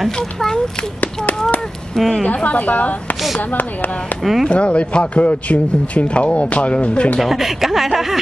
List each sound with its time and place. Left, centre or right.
0.1 s speech: centre
2.0 s speech: centre
2.2 s speech: left
4.2 s speech: centre
4.5 s speech: left
7.2 s speech: centre